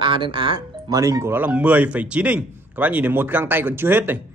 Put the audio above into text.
A đến Á. Màn hình của nó là 10,9 inch. Các bác nhìn này, một găng tay còn chưa hết này.